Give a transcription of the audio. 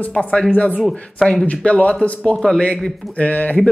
Passagens Azul, saindo de Pelotas, Porto Alegre, Ribeirão